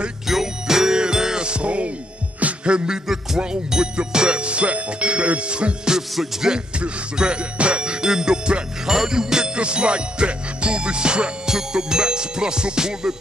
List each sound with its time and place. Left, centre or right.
0.3 s music: centre; by 5.8 s right
6.5 s music: right
8.8 s music: centre
9.6 s music: right
11.4 s music: right